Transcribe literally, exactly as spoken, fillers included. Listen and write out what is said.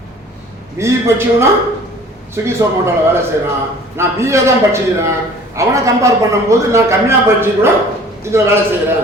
BE படிச்சவனா Swiggy சொமேட்டோவில் வேலை செய்கிறான். நான் பிஏ தான் படிச்சுக்கிறேன். அவனை கம்பேர் பண்ணும்போது நான் கம்மியாக படிச்சு கூட இதில் வேலை செய்கிறேன்.